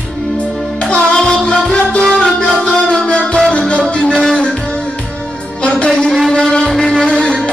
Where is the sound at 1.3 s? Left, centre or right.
Centre.